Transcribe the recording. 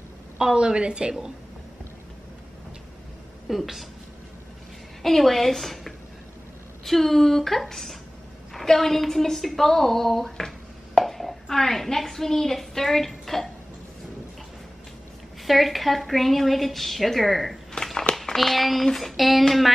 All over the table. Oops. Anyways, 2 cups going into Mr. Bowl. All right, next we need a third cup granulated sugar. And in my